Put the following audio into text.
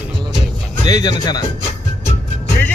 Jai Janasena.